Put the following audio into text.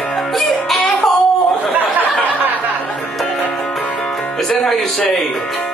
You asshole! Is that how you say?